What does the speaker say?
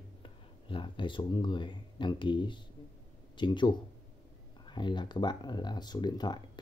Là cái số người đăng ký chính chủ hay là các bạn là số điện thoại.